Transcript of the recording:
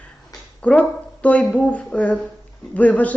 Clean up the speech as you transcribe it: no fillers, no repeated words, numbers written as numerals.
Крок той був виважений.